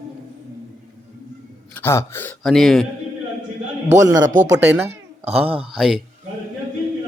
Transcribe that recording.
हा, आणि बोलणारा पोपट आहे ना, हा आहे.